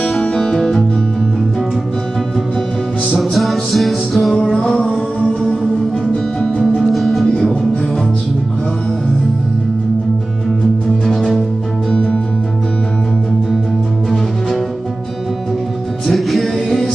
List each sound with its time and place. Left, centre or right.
0.4 s music: centre
3.2 s music: centre
4.6 s music: left
6.6 s music: centre
11.1 s music: centre
11.9 s music: left
16.1 s music: centre